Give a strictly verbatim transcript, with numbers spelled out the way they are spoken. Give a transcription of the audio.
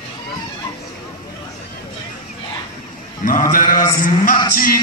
No a teraz Marcin.